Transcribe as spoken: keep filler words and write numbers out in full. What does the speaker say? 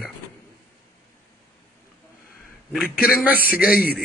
Mixi keren xa siga yire.